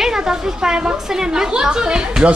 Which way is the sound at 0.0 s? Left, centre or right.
Centre.